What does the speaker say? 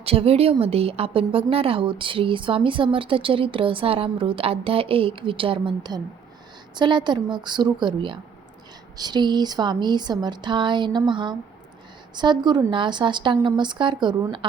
आजच्या व्हिडिओमध्ये आपण बघणार आहोत श्री स्वामी समर्थ चरित्र सारामृत अध्याय 1 विचारमंथन. चला तर मग सुरू करूया. श्री स्वामी समर्थाय नमः. सद्गुरूंना साष्टांग नमस्कार करून.